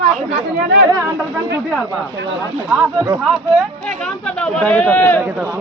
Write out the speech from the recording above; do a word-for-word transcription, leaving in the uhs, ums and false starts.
ব্যাগে।